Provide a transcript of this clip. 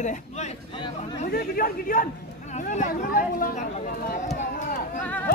Gideon.